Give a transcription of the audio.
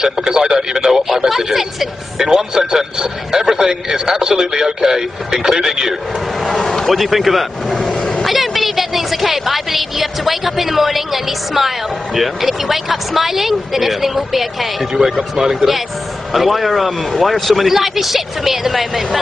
Because I don't even know what my message is. Sentence. In one sentence, everything is absolutely okay, including you. What do you think of that? I don't believe everything's okay, but I believe you have to wake up in the morning and at least smile. Yeah. And if you wake up smiling, then everything will be okay. Did you wake up smiling today? Yes. And why are so many... Life is shit for me at the moment, but